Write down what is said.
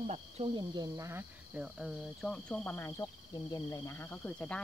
แบบช่วงเย็นๆนะคะหรือช่วงประมาณช่วงเย็นๆเลยนะคะ ก็คือจะได้